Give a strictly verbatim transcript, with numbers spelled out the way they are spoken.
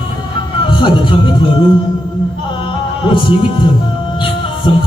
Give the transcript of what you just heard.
ข้าจะทำให้เธอรู้ ว่าชีวิตเธอ สำคัญ